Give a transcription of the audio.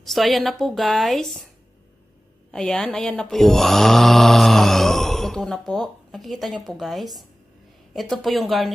So, ayan na po guys. Ayan na po yung wow! Luto na po. Nakikita nyo po guys. Ito po yung garnish.